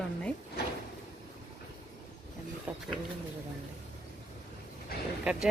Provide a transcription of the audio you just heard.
ఉన్నాయి. ఎంత పురుగు ఉంది చూడండి. కట్.